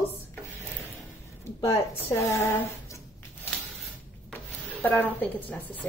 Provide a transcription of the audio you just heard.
But I don't think it's necessary.